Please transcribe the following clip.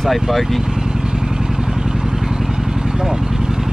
Safe bogey. Come on.